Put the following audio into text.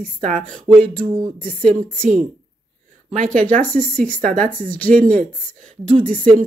Sister wey do the same thing. Michael Jackson's sister, that is Janet, do the same.